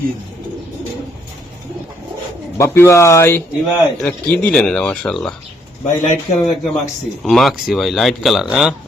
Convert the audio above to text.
বাপ্পি ভাই, জি ভাই। এটা কি দিলেন এটা? মাশাআল্লাহ। ভাই, লাইট কালার একটা মাক্সি। মাক্সি ভাই, লাইট কালার, হ্যাঁ।